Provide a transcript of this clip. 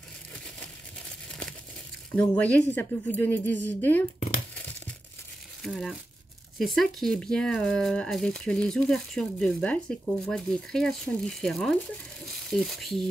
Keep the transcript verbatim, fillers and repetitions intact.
Donc, vous voyez si ça peut vous donner des idées. Voilà. C'est ça qui est bien euh, avec les ouvertures de bal, c'est qu'on voit des créations différentes. Et puis,